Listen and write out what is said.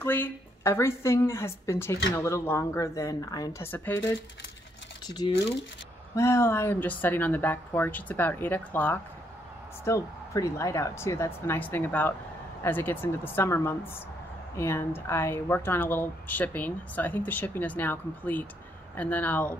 Everything has been taking a little longer than I anticipated to do. Well, I am just sitting on the back porch. It's about 8 o'clock. It's still pretty light out too. That's the nice thing about as it gets into the summer months. And I worked on a little shipping, so I think the shipping is now complete. And then I'll